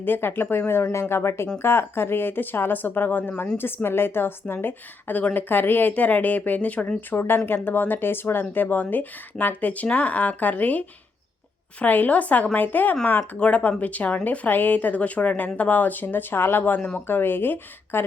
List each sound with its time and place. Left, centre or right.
0.0 s speech: left